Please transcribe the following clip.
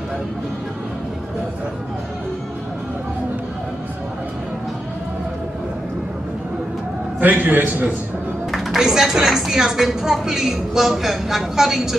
Thank you, Excellency. His Excellency has been properly welcomed according to